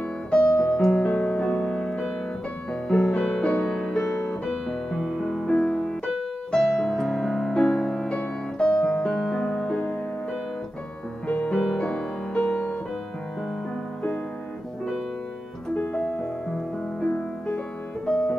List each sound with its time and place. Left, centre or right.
0.3 s music: left
0.7 s music: centre
1.0 s music: left
1.9 s music: centre
4.6 s music: centre
5.5 s music: centre
7.9 s music: left
11.2 s music: left
11.5 s music: centre